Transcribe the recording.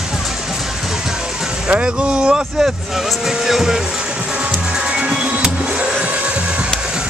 Hey Roel, hoe was het? Dat was dik, jongen.